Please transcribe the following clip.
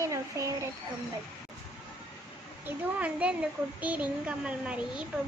என்னோட favourite compel. இதுவும் வந்து இந்த குட்டி ரிங் கம்மல் மாதிரி. இப்போ.